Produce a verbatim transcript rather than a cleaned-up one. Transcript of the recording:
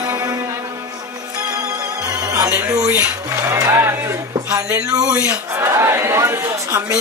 Hallelujah. Hallelujah. Amen.